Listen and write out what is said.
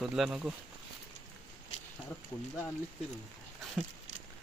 शोधला नको. अरे, कोणता आणलीस तरी.